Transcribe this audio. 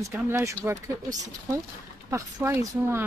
Grammes. Là, je vois que au citron. Parfois, ils ont